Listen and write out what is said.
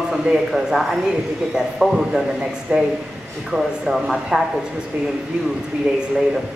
From there, because I needed to get that photo done the next day because my package was being viewed 3 days later.